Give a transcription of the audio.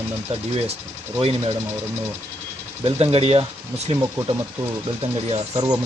ಬಂದಂಥ DYSP Rohini madam ಅವರನ್ನು ಬೆಳ್ತಂಗಡಿಯ Muslim ಒಕ್ಕೂಟ ಮತ್ತು ಬೆಳ್ತಂಗಡಿಯ ಸರ್ವ.